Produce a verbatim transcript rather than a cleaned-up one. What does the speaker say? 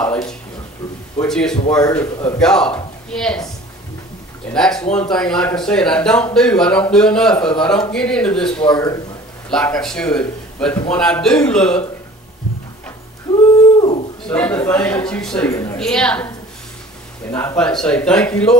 Knowledge, which is the Word of, of God. Yes. And that's one thing, like I said, I don't do. I don't do enough of. I don't get into this Word like I should. But when I do look, whew, some of the things that you see in there. Yeah. And I think, say, thank you, Lord.